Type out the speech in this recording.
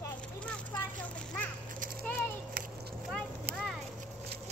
Okay, we must cross over the mud. Hey, white mud.